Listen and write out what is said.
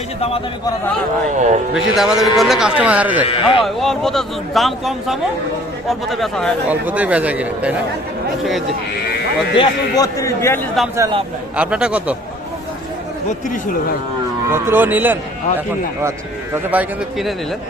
বেশি দামাদামি করা যায় না ভাই। বেশি দামাদামি করলে কাস্টমার হারে যায়। হয়, অল্পতে দাম কম চামো, অল্পতে বেচা হয়। অল্পতেই বেচা কিনা, তাই না? দর্শক, এই যে 32, 42 দাম চাই লাভ নাই। আপনারটা কত? 32 হলো ভাই। 32 ও নিলেন? হ্যাঁ, কিনলাম। ও আচ্ছা, তাতে ভাই কিন্তু কিনে নিলেন।